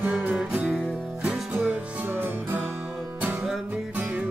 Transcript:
Her hear these words somehow. I need you.